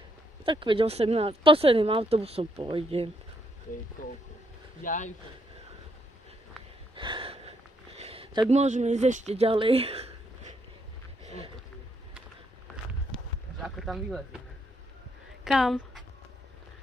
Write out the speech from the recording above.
Tak veď 18, posledným autobusom pôjdem. To je koľko? Jajko. Tak môžeme ísť ešte ďalej. Že ako tam vylezieme? Kam?